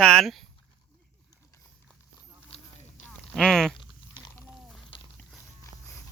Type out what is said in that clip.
ฉัน